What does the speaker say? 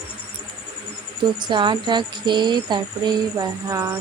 তো চাটা খেয়ে তারপরে।